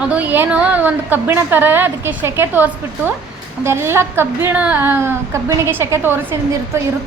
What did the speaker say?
ಅದು ಏನೋ ಒಂದು ಕಬ್ಬಿಣ ಥರ, ಅದಕ್ಕೆ ಸೆಕೆ ತೋರಿಸ್ಬಿಟ್ಟು ಅದೆಲ್ಲ ಕಬ್ಬಿಣಿಗೆ ಸೆಕೆ ತೋರಿಸಿಂದಿರ್ತ.